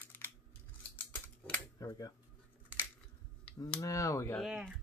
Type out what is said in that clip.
There we go. Now we got it. Yeah.